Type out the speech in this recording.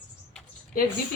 એક જીતી.